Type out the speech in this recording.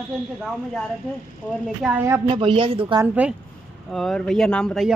से इनके गांव में जा रहे थे और लेके आए हैं अपने भैया की दुकान पे। और भैया नाम बताइए।